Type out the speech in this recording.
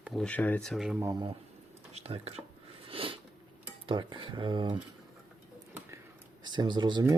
Получається вже мама штекер. Так, з цим зрозуміло.